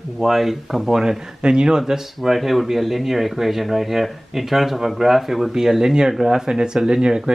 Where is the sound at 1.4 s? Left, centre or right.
Right.